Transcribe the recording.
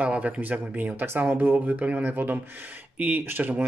w jakimś zagłębieniu. Tak samo było wypełnione wodą i szczerze mówiąc,